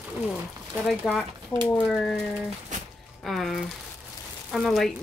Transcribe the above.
Ooh, that I got for on a light